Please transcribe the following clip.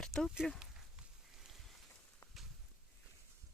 Картоплю.